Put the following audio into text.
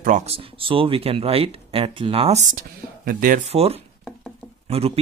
Approx. So we can write at last, therefore